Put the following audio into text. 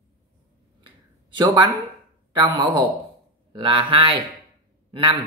Số bánh trong mẫu hộp là 2, 5.